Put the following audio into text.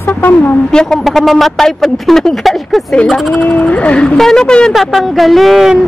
Sa ma'am. Hindi ako baka mamatay pag tinanggal ko sila. Hindi. Paano ko yun tatanggalin?